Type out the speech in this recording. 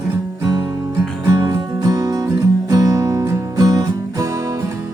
(no speech)